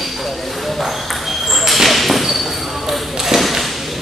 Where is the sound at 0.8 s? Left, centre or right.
Centre.